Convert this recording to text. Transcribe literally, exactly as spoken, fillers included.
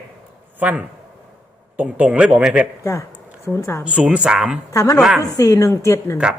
ฟัน ตรงๆเลยบอกแม่เพชร จ้ะศูนย์สาม ศูนย์สาม ถ้ามันออก ล่าง คือสี่หนึ่งเจ็ดนั่น ครับ